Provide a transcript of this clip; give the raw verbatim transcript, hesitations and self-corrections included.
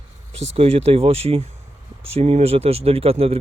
Wszystko idzie tutaj w osi. Przyjmijmy, że też delikatne.